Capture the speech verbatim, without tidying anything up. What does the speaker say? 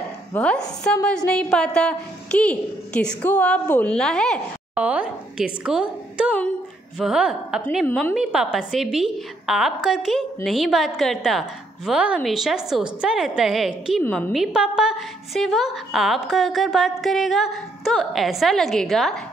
वह समझ नहीं पाता कि किसको आप बोलना है और किसको तुम। वह अपने मम्मी पापा से भी आप करके नहीं बात करता। वह हमेशा सोचता रहता है कि मम्मी पापा से वह आप कहकर बात करेगा तो ऐसा लगेगा।